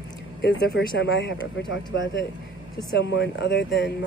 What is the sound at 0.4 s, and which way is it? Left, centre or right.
Speech, left.